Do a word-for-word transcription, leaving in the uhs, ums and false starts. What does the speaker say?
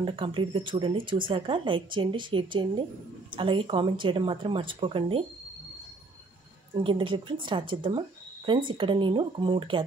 కంప్లీట్గా చూడండి. చూశాక లైక్ చేయండి, షేర్ చేయండి, అలాగే కామెంట్ చేయడం మాత్రం మర్చిపోకండి. ఇంకెందుకు ఫ్రెండ్స్, స్టార్ట్ చేద్దామా? ఫ్రెండ్స్, ఇక్కడ నేను ఒక మూడు క్యా.